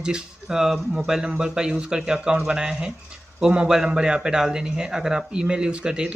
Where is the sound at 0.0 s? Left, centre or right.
Centre.